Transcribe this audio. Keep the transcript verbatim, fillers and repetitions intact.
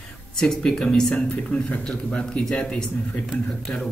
Six pay commission fitment factor की बात की जाए तो इसमें फिटमेंट फैक्टर।